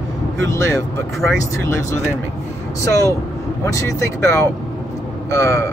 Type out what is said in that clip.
Who live, but Christ who lives within me. So I want you to think about